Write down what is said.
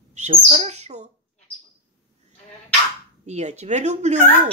Все хорошо. Я тебя люблю.